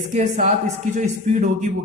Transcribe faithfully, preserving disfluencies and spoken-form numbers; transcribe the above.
इसके साथ इसकी जो स्पीड होगी वो।